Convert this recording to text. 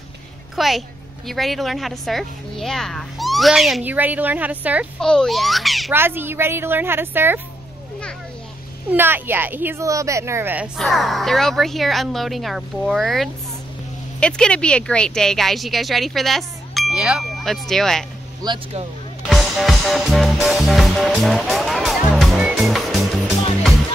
Koi, you ready to learn how to surf? Yeah. William, you ready to learn how to surf? Oh, yeah. Rozzy, you ready to learn how to surf? Not yet. Not yet. He's a little bit nervous. They're over here unloading our boards. It's gonna be a great day, guys. You guys ready for this? Yep. Let's do it. Let's go.